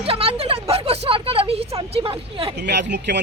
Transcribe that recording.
मानधनात भरघोस वाढ करावी हीच आमची मागणी आहे. तुम्ही आज मुख्यमंत्री.